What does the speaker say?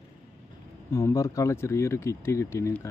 നോമ്പറക്കാനുള്ള ചെറിയൊരു കിറ്റ് കിട്ടീന്.